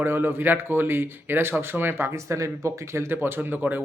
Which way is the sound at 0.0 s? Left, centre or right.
Right.